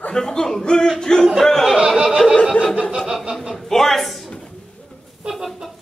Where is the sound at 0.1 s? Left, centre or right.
Left.